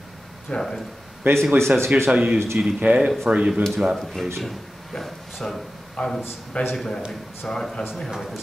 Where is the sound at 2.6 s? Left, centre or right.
Right.